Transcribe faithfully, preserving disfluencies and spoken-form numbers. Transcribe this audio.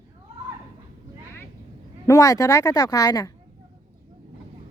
หน่วยเท่าไรเขาเจ้าขายน่ะ?